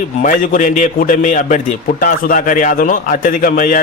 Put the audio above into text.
Mydukur NDA కూటమి అభ్యర్థి పుట్టా సుధాకర్ యాదవ్ను అత్యధిక.